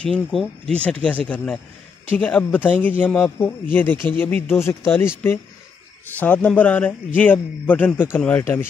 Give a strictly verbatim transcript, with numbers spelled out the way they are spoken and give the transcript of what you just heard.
Machine को reset कैसे करना है, ठीक है। अब बताएंगे जी हम आपको। ये देखें जी, अभी दो सौ इकतालीस पे सात नंबर आ रहा है, ये अब बटन पे कन्वर्ट है।